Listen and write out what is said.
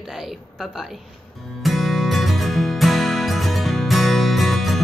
Day. Bye bye.